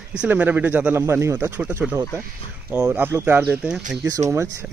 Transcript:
इसलिए मेरा वीडियो ज़्यादा लंबा नहीं होता, छोटा छोटा होता है। और आप लोग प्यार देते हैं, thank you so much.